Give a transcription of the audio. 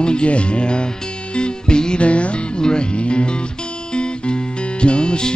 Get beaten red. Gonna.